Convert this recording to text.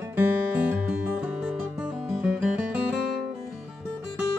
(no speech)